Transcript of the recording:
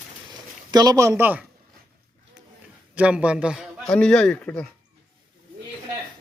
त्याला बांधा, जाम बांधा आणि या इकडं.